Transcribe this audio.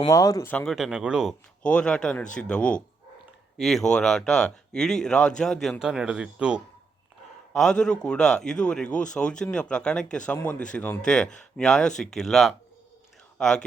ಸುಮಾರು ಸಂಘಟನೆಗಳು ಹೋರಾಟ ನಡೆಸಿದ್ದವು. ಈ ಹೋರಾಟ ಇಡೀ ರಾಜ್ಯಾದ್ಯಂತ ನಡೆದಿತ್ತು. ಆದರೂ ಕೂಡ ಇದುವರೆಗೂ ಸೌಜನ್ಯ ಪ್ರಕರಣಕ್ಕೆ ಸಂಬಂಧಿಸಿದಂತೆ ನ್ಯಾಯ ಸಿಕ್ಕಿಲ್ಲ. ಆಕೆ.